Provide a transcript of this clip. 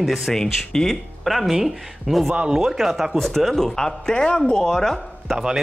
Decente. E, pra mim, no valor que ela tá custando, até agora, tá valendo.